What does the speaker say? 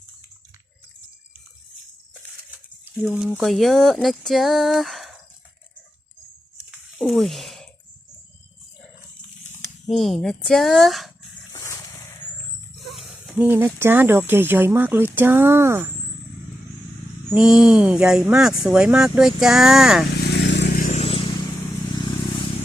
ยุงก็เยอะนะจ๊ะ อุ้ย นี่นะจ๊ะ นี่นะจ๊ะ ดอกใหญ่ๆ มากเลยจ้า นี่ใหญ่มากสวยมากด้วยจ้า